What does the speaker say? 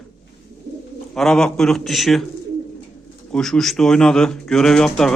Araba kuyruk dişi. Kuş uçtu, oynadı. Görev yaptı.